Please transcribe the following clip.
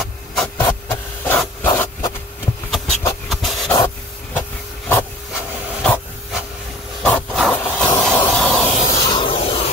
(no speech)